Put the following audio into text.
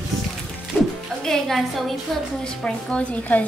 Okay guys, so we put blue sprinkles because